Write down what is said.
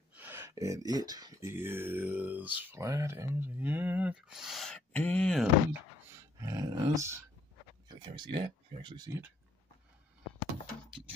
And it is flat as heck and has, can we see that? Can you actually see it?